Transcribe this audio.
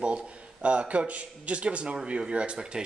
Coach, just give us an overview of your expectations.